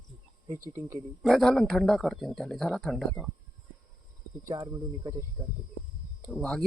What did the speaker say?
हे चिटिंग केली. नाही झालं ना, थंडा करते ना त्याला, झाला थंडा तो. हे चार मिळून एकाच्या शिकार केली. वाघी.